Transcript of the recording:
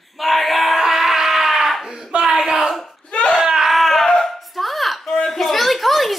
Michael! Michael! Ah! Stop! He's really calling. He's